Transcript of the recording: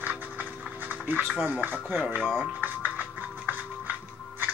It's from Aquarion.